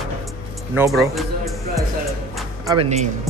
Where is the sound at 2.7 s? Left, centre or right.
Centre.